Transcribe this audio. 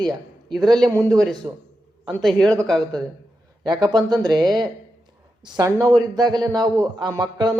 ಇದರಲ್ಲೇ ಮುಂದುವರಿಸು ಅಂತ ಹೇಳಬೇಕಾಗುತ್ತದೆ. ಯಾಕಪ್ಪ ಅಂತಂದರೆ ಸಣ್ಣವರಿದ್ದಾಗಲೇ ನಾವು ಆ ಮಕ್ಕಳನ್ನು.